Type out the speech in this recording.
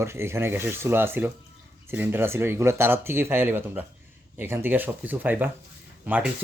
এখানে গ্যাসের চুলা আছিল, সিলিন্ডার আছিল, এগুলো তারার থেকেই পাইয়া লিবা তোমরা। এখান থেকে সব কিছু পাইবা। মাটির।